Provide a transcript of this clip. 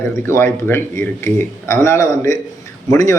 வாய்ப்புகள் இருக்குது. அதனால் வந்து முடிஞ்ச.